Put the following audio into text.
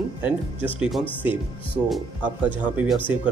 And just click on save. So आपका जहाँ पे भी आप सेव।